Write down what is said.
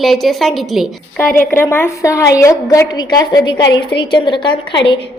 असल्याचे सांगितले. कार्यक्रमास सहाय्यक गट विकास अधिकारी श्री चंद्रकांत खाडे.